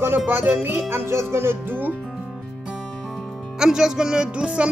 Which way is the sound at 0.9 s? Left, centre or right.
Right.